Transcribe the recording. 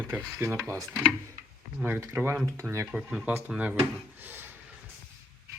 Пінопласт. Ми відкриваємо, тут ніякого пінопласту не видно.